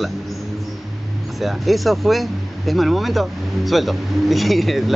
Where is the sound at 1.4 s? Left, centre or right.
Centre.